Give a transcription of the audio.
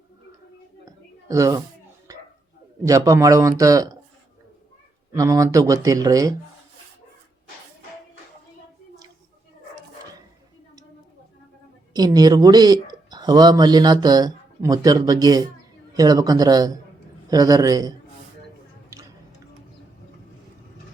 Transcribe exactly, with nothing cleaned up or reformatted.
ಇದು ಜಪ ಮಾಡುವಂಥ ನಮಗಂತೂ ಗೊತ್ತಿಲ್ಲರಿ. ಈ ನಿರ್ಗುಡಿ ಹವಾ ಮಲ್ಲಿನಾಥ ಮುತ್ಯರ ಬಗ್ಗೆ ಹೇಳ್ಬೇಕಂದ್ರೆ ಹೇಳ್ದಾರ್ರಿ.